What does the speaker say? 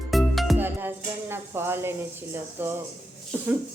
কাল হাজব্যান্ড না ফল এনেছিল, তো।